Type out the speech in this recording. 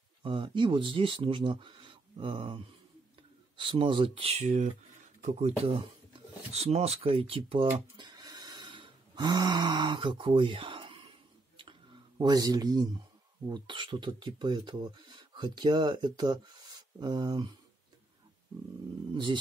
И вот здесь нужно смазать какой-то смазкой типа какой вазелин, вот что-то типа этого. Хотя это здесь.